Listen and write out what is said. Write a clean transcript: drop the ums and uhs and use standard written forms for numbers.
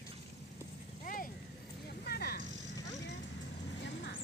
ஏய் எம்மாடா? எம்மா.